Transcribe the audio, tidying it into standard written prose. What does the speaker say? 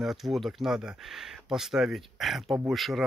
Отводок надо поставить побольше.